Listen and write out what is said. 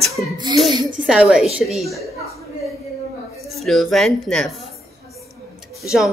29 في le 29.